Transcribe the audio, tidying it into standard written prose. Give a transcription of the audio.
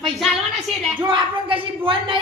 પૈસા આલવાના છે ને. જો આપણે કશી બોલ નહીં.